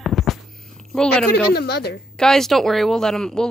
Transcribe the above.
We'll let him go. That could have been the mother. Guys, don't worry. We'll let him. We'll.